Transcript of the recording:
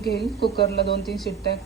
घेईल कुकरला 2-3 शिट्ट्या.